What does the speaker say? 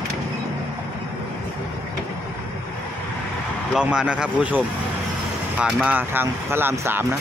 ลองมานะครับคุณผู้ชม ผ่านมาทางพระราม3นะ